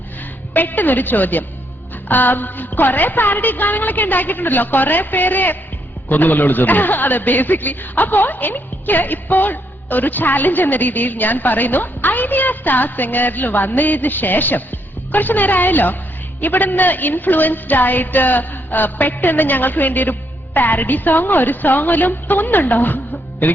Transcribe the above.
പെട്ടെന്നൊരു ചോദ്യം. കൊറേ പാരഡി ഗാനങ്ങളൊക്കെ ഉണ്ടാക്കിയിട്ടുണ്ടല്ലോ, കൊറേ പേരെ കൊന്നു കൊല്ല വിളിച്ചത്. അതെ, ബേസിക്കലി. അപ്പോ എനിക്ക് ഇപ്പോൾ ഒരു ചാലഞ്ച് എന്ന രീതിയിൽ ഞാൻ പറയുന്നു, ഐഡിയ സ്റ്റാർ സിംഗറിൽ വന്നതിന് ശേഷം കുറച്ചു നേരമായല്ലോ, ഇവിടുന്ന് ഇൻഫ്ലുവൻസ്ഡ് ആയിട്ട് പെട്ടെന്ന് ഞങ്ങൾക്ക് വേണ്ടി ഒരു പാരഡി സോങ്ങോ ഒരു സോങ്ങോ തോന്നുന്നുണ്ടോ?